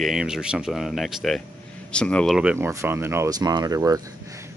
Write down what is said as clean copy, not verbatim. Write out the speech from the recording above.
Games or something on the next day. Something a little bit more fun than all this monitor work.